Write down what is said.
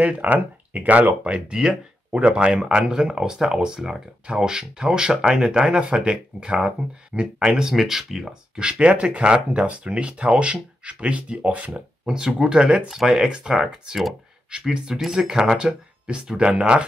An, egal ob bei dir oder bei einem anderen aus der Auslage. Tauschen. Tausche eine deiner verdeckten Karten mit eines Mitspielers. Gesperrte Karten darfst du nicht tauschen, sprich die offenen. Und zu guter Letzt zwei extra Aktionen. Spielst du diese Karte, bist du danach